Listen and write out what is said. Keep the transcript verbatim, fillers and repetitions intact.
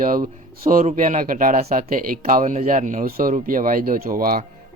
સો રૂપિયાના ઘટાડા સાથે એકાવન હજાર નવસો રૂપિયા વાયદો જોવા.